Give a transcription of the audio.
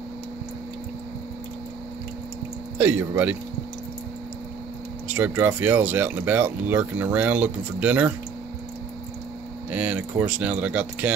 Hey everybody. Striped Raphael's out and about, lurking around, looking for dinner. And of course, now that I got the